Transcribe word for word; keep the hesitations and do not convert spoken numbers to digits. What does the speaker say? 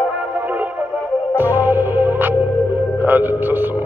I just took some.